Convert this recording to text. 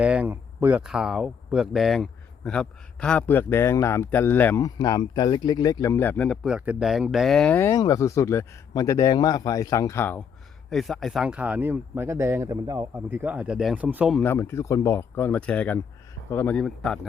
ง เปลือกขาว เปลือกแดงนะครับ ถ้าเปลือกแดงหนามจะแหลมหนามจะเล็กๆแหลมๆนั่นนะเปลือกจะแดงแดงแบบสุดๆเลย มันจะแดงมากกว่าไอ้สังขาวไอ้สังขาวนี่มันก็แดงแต่มันจะเอาบางทีก็อาจจะแดงส้มๆนะเหมือนที่ทุกคนบอกก็มาแชร์กันก็มาที่มันตัดนะ